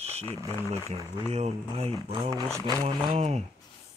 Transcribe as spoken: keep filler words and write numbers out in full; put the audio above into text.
Shit been looking real light, bro. What's going on?